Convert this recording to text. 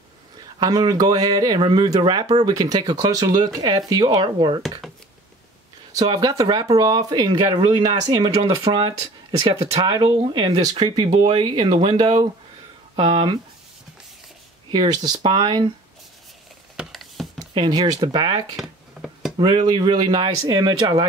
I'm going to go ahead and remove the wrapper. We can take a closer look at the artwork. So I've got the wrapper off and got a really nice image on the front. It's got the title and this creepy boy in the window. Here's the spine and here's the back. Really, really nice image. I like